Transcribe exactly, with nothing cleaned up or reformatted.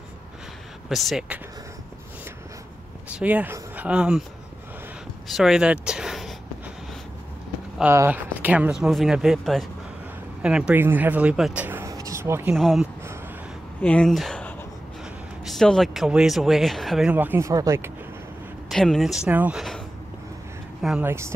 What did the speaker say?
Was sick. So yeah, um, sorry that uh, the camera's moving a bit, but, and I'm breathing heavily, but just walking home, and still like a ways away. I've been walking for like ten minutes now, and I'm like still.